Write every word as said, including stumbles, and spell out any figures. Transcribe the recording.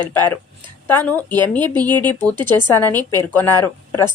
తెలిపారు. తాను MA B Ed పూర్తి చేశానని పేర్కొన్నారు. ప్రస్తుతం.